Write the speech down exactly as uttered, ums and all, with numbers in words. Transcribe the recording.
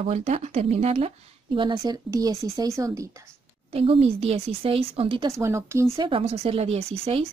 Vuelta a terminarla y van a ser dieciséis onditas. Tengo mis dieciséis onditas, bueno, quince, vamos a hacer la dieciséis.